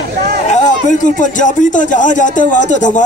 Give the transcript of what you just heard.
हाँ, बिल्कुल, पंजाबी तो जहाँ जाते हैं वहाँ तो धमाल।